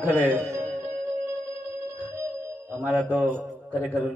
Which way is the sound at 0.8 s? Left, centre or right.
Right.